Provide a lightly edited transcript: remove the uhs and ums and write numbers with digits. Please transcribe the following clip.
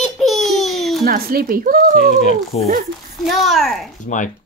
Sleepy. Not sleepy. See, look at that cool. Snore. This is my